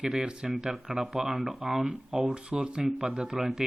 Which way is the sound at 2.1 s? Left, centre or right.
Right.